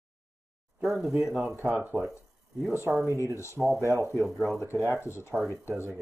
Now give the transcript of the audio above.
During the Vietnam conflict, the U.S. Army needed a small battlefield drone that could act as a target designator.